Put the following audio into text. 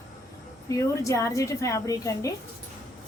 Pure georgette fabric అండి.